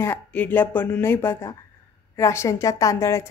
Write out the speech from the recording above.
ह्या इडल्या बनवूनही बघा. राशनच्या तांदळाच्या.